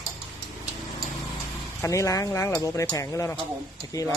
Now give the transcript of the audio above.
คันนี้ล้างระบบในแผงกันแล้วเนาะ ครับผม เมื่อกี้ล้าง